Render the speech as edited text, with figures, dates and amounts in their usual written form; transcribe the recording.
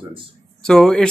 So it's